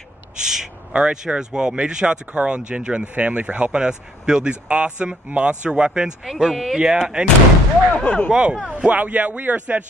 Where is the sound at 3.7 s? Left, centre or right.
Centre.